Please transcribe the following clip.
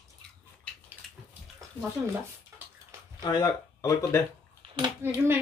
맛있는데? I will put there. 요즘에.